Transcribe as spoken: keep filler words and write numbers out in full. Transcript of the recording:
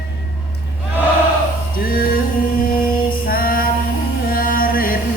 จึงสำเร็จ